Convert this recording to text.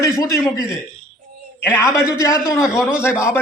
છૂટી મૂકી દે. એટલે આ બાજુથી હાથ નો નાખવાનો સાહેબ, આ.